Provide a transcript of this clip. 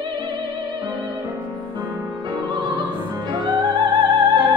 (no speech)